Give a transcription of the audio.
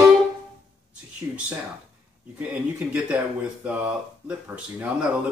It's a huge sound. You can get that with lip pursing. Now, I'm not a lip